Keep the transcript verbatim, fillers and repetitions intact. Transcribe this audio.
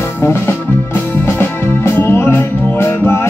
Mora y Nueva.